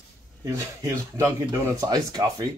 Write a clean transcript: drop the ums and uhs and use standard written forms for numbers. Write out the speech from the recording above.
Here's Dunkin' Donuts iced coffee.